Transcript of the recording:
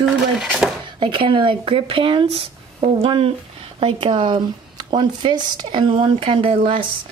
Two like kind of like grip hands, or one like one fist and one kind of less.